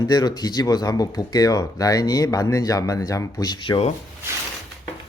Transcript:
반대로 뒤집어서 한번 볼게요. 라인이 맞는지 안 맞는지 한번 보십시오.